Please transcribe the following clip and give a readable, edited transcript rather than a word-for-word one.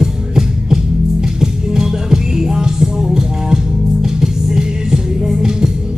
You know that we are so bad. This is fading.